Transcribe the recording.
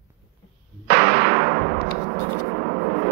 (no speech)